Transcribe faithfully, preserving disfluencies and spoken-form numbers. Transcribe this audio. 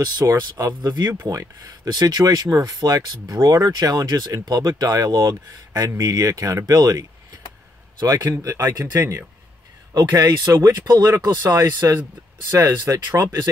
The source of the viewpoint. The situation reflects broader challenges in public dialogue and media accountability. So I can I continue. Okay, so which political side says says that Trump is